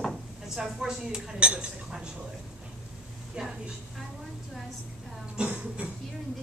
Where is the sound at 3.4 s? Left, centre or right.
Right.